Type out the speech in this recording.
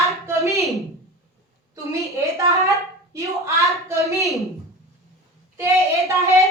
Are coming. तुम्ही येत आहात. You are coming. ते येत आहेत.